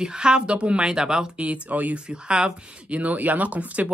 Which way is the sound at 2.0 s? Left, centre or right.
Right.